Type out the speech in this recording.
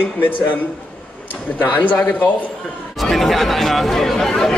Mit einer Ansage drauf. Ich bin hier an einer